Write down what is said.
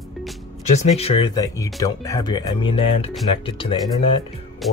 Just make sure that you don't have your EmuNAND connected to the internet, or